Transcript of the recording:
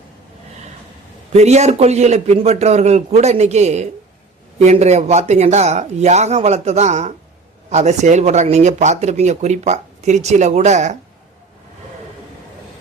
பெரியார் கொள்கைகளை பின்பற்றவர்கள் கூட இன்னைக்கு என்று பார்த்தீங்கன்னா யாகம் வளர்த்து தான் அதை செயல்படுறாங்க. நீங்கள் பார்த்துருப்பீங்க, குறிப்பாக திருச்சியில் கூட.